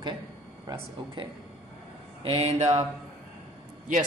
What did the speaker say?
Okay, press OK. And yes.